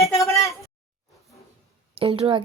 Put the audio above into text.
ಎಲ್ಲರೂ.